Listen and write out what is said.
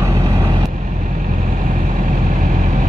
(no speech)